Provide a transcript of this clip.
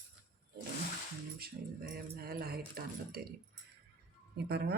ஒரு நிமிஷம், இது மேலே ஹைட்டாக இருந்தால் தெரியும். இங்கே பாருங்கள்.